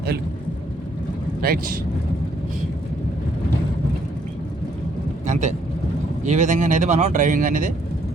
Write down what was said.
వెళ్ళు, రైట్, అంతే. ఈ విధంగా అనేది మనం డ్రైవింగ్ అనేది.